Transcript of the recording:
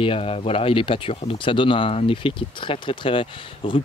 Voilà, et les pâtures. Donc ça donne un effet qui est très très très